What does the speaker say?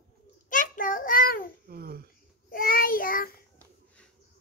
Cắt được không? Ừ. Ghê vậy.